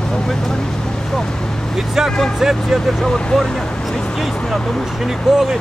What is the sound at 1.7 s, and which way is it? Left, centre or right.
Speech, centre.